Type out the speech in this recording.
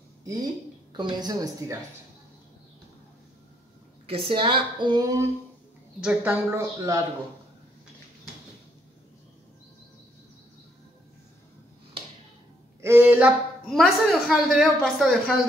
Y comiencen a estirar. Que sea un rectángulo largo. La masa de hojaldre o pasta de hojaldre.